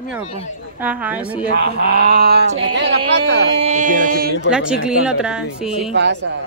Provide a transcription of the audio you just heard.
Ajá, es cierto. Ajá. Me cae la pata. La Chiclín lo trae, sí. Sí pasa.